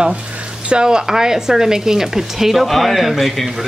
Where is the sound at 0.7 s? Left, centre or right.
Right.